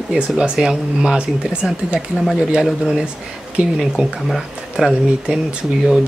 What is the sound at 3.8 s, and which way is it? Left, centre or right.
Speech, centre.